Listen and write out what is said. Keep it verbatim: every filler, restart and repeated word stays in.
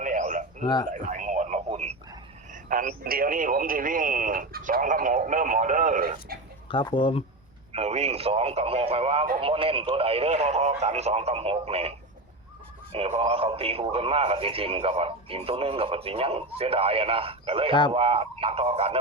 แล้วล่ะ ฮะ หลายหลายงวดมาพุ่นอันเดี๋ยวนี้ผมจะวิ่งสองกับหกเด้อหมอเด้อ ครับผม เออวิ่งสองกับหกหมายว่าผมบ่เน้นตัวใดเด้อทอๆกันสองกับหกนี่เออเพราะว่าเขาตีคู่กันมากกับทีมกับทีมตัวหนึงกับสิยังเสียดายอะนะก็เลยเอาว่านักทอกัน